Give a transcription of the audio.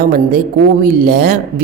வந்து கோவிலில்.